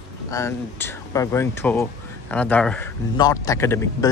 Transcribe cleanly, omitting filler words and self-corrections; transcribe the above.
And we're going to another North Academic.